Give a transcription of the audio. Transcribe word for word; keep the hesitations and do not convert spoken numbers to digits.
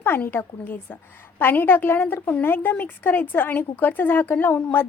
पाणी टाकून घ्यायचं. पाणी टाकल्यानंतर पुन्हा एकदा मिक्स करायचं आणि कुकरचं झाकण लावून.